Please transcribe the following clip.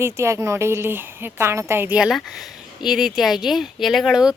ರೀತಿಯಾಗಿ ನೋಡಿ ಇಲ್ಲಿ ಕಾಣ್ತಾ ಇದೆಯಲ್ಲ, ಈ ರೀತಿಯಾಗಿ ಎಲೆಗಳು.